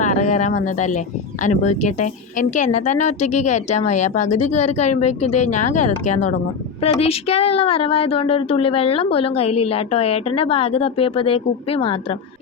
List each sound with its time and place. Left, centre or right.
0.0 s a woman's voice: left